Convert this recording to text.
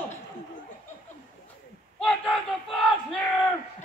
What does the fox hear?